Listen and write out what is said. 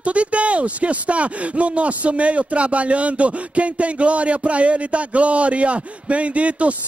De Deus que está no nosso meio trabalhando. Quem tem glória para Ele, dá glória. Bendito.